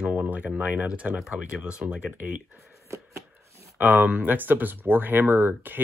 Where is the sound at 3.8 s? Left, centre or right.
Right.